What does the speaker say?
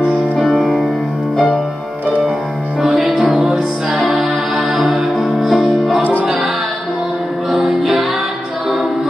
Van egy ország, ahol álmomban jártam.